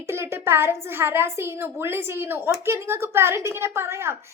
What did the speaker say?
വീട്ടിലിട്ട് parents harass ചെയ്യുന്നു, bully ചെയ്യുന്നു, ഒക്കെ നിങ്ങൾക്ക് പാരന്റിങ്ങിനെ പറയാം.